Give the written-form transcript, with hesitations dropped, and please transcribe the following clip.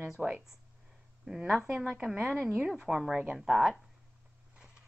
His whites. Nothing like a man in uniform, Reagan thought.